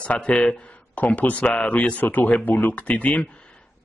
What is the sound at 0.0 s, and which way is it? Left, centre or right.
Speech, centre.